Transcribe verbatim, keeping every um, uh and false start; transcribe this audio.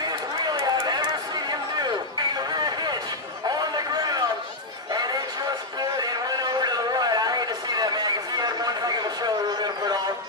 Biggest wheelie I've ever seen him do. The rear hitch on the ground, and it just bit and went over to the right. I hate to see that, man, because he had one heck of a show we were going to put on.